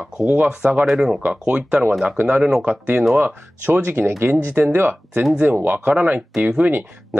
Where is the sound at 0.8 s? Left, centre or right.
Centre.